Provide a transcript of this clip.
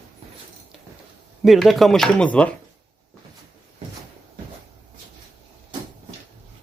Bir de kamışımız var.